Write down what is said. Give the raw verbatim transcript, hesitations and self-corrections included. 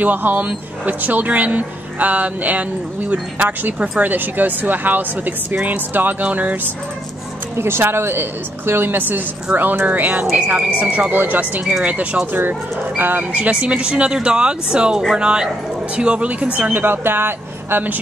To a home with children, um, and we would actually prefer that she goes to a house with experienced dog owners, because Shadow is, clearly misses her owner and is having some trouble adjusting here at the shelter. Um, she does seem interested in other dogs, so we're not too overly concerned about that. Um, and she